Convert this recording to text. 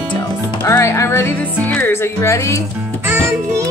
Details. All right, I'm ready to see yours. Are you ready? I'm here.